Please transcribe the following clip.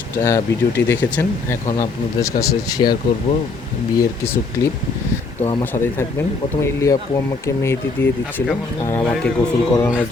ভিডিওটি দেখেছেন। এখন আপনাদের কাছে শেয়ার করব বিয়ের কিছু ক্লিপ, তো আমার সাথেই থাকবেন। প্রথমে ইলিয়া আপু আমাকে মেহেদি দিয়ে দিচ্ছিল আর আমাকে গোসল করানোর।